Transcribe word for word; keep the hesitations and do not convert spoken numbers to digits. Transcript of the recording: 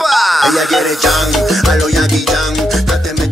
Ella quiere chan, a lo Jackie Chan.